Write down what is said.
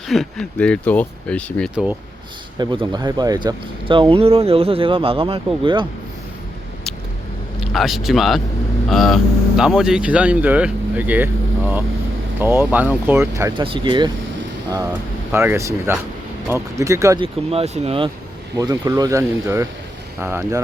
내일 또 열심히 또 해보던가 해봐야죠. 자, 오늘은 여기서 제가 마감할 거고요. 아쉽지만 나머지 기사님들에게 더 많은 콜 잘 타시길 바라겠습니다. 늦게까지 근무하시는 모든 근로자님들 안전.